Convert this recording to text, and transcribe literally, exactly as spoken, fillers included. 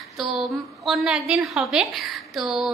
তো অন্য একদিন হবে। তো।